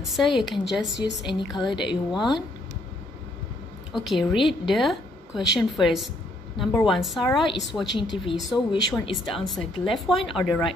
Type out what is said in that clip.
So you can just use any color that you want. Okay, read the question first. Number 1, Sarah is watching TV. So which one is the answer? The left one or the right?